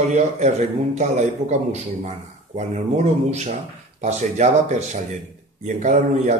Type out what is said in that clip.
Història es remunta a l'època musulmana, quan el moro Musa passejava per Sallent i encara no hi.